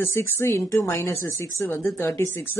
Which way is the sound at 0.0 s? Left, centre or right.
Left.